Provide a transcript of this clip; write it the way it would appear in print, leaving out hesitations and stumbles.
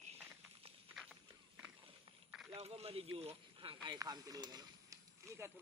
เราก็ไม่ได้อยู่ห่างไกลความเจริญนะ นี่ก็